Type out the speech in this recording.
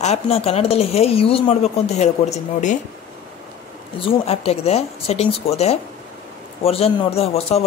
ಆ್ಯಪ್ನ ಕನ್ನಡದಲ್ಲಿ ಹೇಗೆ ಯೂಸ್ ಮಾಡಬೇಕು ಅಂತ ಹೇಳ್ಕೊಡ್ತೀನಿ ನೋಡಿ. ಝೂಮ್ ಆ್ಯಪ್ ತೆಗೆದೆ, ಸೆಟ್ಟಿಂಗ್ಸ್ಗೆ ಹೋದೆ, ವರ್ಷನ್ ನೋಡಿದೆ, ಹೊಸ.